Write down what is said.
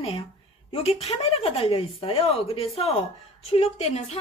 여기 카메라가 달려 있어요. 그래서 출력되는